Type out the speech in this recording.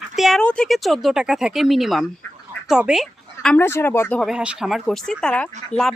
13 থেকে 14 টাকা থাকে মিনিমাম। তবে আমরা যারা বদ্ধভাবে হাঁস খামার করছি তারা লাভ।